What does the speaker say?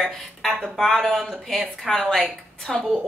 At the bottom, the pants kind of like tumble.